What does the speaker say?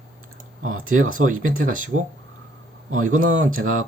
뒤에 가서 이벤트 가시고 이거는 제가.